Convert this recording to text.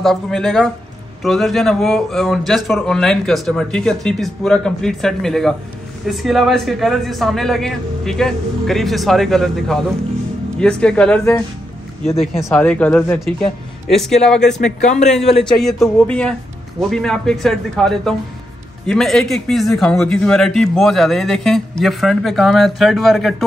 आपको मिलेगा। ट्राउजर जो है ना वो just for online customer, ठीक है। 3 पीस पूरा कंप्लीट सेट मिलेगा। इसके अलावा इसके कलर्स ये सामने लगे हैं, ठीक है, करीब से सारे कलर दिखा दो। ये इसके कलर्स हैं, ये देखें सारे कलर्स हैं, ठीक है। इसके अलावा अगर इसमें कम रेंज वाले चाहिए तो वो भी हैं, वो भी मैं आपको एक सेट दिखा देता हूँ। ये मैं एक एक पीस दिखाऊंगा क्योंकि वैरायटी बहुत ज़्यादा है। ये देखें, ये फ्रंट पे काम है, थ्रेड वर्क है।